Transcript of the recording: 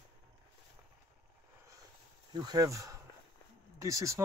You have, this is not.